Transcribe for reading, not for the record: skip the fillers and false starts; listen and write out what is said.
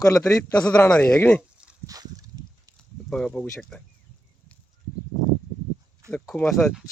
करलं तरी तसंच राहणार आहे की नाही? बघा, बघू शकता. तर खूप असा.